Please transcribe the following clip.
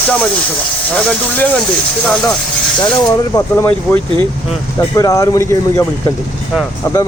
മതി മുസ്തഫ. ഞാൻ കണ്ടു, ഉള്ളി ഞാൻ കണ്ട് ഇത് കണ്ട. ഞാൻ ഓണർ പത്തെണ്ണമായിട്ട് പോയിട്ട് ചിലപ്പോൾ ഒരു 6 മണിക്ക് 7 മണിക്കാണ് വിളിക്കണ്ട്. അപ്പം.